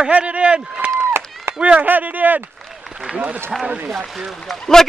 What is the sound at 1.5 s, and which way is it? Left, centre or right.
Run, right.